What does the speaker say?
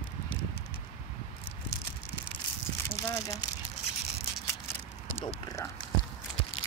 Uwaga. Dobra.